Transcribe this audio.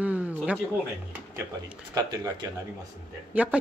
そっち方面にやっぱり使ってる楽器はなりますんで。やっぱり。